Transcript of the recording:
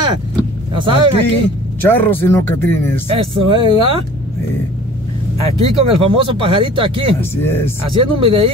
Ya saben, aquí. Charros y no catrines. Eso es, ¿verdad? Sí. Aquí con el famoso pajarito aquí. Así es. Haciendo un videíto.